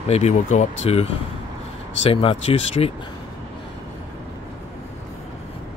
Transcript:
Maybe we'll go up to St. Mathieu Street.